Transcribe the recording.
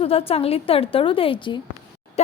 सुद्धा चांगली तडतडू द्यायची.